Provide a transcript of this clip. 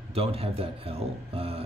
Don't have that L.